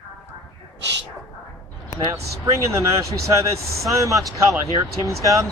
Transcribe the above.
Now it's spring in the nursery, so there's so much colour here at Tim's Garden.